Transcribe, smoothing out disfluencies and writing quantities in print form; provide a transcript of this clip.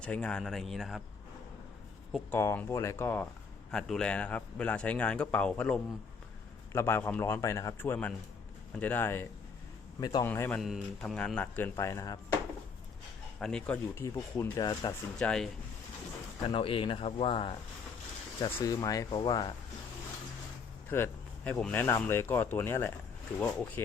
ใช้งานอะไรอย่างนี้นะครับ พวกกองพวกอะไรก็หัดดูแลนะครับ เวลาใช้งานก็เป่าพัดลม ระบายความร้อนไปนะครับ ช่วยมัน มันจะได้ ไม่ต้องให้มันทำงานหนักเกินไปนะครับ อันนี้ก็อยู่ที่พวกคุณจะตัดสินใจ กันเอาเองนะครับว่า จะซื้อไหมเพราะว่า เถิดให้ผมแนะนำเลยก็ตัวนี้แหละ ถือว่าโอเค